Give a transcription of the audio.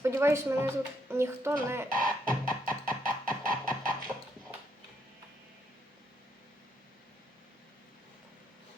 Сподіваюсь, мене тут ніхто не.